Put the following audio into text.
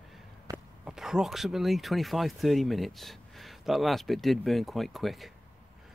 Approximately 25-30 minutes. That last bit did burn quite quick.